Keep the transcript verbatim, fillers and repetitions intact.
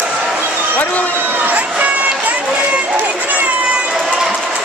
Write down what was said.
Why do we?